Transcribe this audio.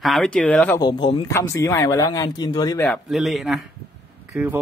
หาไม่เจอแล้วครับผมทำสีใหม่มาแล้วงานกินตัวที่แบบเละๆนะ คือผม